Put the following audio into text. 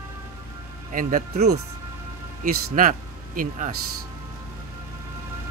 And the truth is not in us.